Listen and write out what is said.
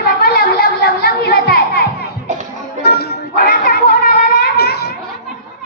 बाबा lung lung lung lung हिलत आहे. कोणाचा फोन आला रे?